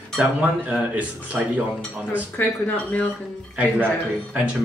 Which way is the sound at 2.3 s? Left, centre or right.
Centre.